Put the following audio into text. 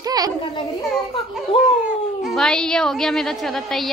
भाई ये हो गया मेरा छोरा तैयार।